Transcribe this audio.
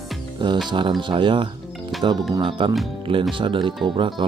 Saran saya kita menggunakan lensa dari Cobra.